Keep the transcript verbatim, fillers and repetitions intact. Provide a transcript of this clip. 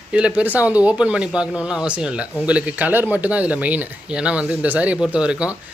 இதில் பெருசாக வந்து ஓப்பன் பண்ணி பார்க்கணும்லாம் அவசியம் இல்லை. உங்களுக்கு கலர் மட்டும் தான் இதில் மெயின். ஏன்னா வந்து இந்த சாரியை பொறுத்த வரைக்கும்.